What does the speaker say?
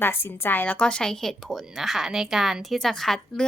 ตัดสินใจแล้วก็ใช้เหตุผลนะคะ ในการที่จะคัดเลือก